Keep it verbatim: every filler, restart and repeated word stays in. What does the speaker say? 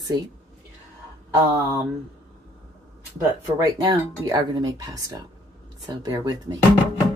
See. Um, but for right now, we are gonna make pesto. So bear with me.